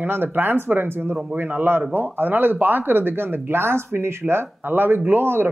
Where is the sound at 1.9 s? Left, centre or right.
Right.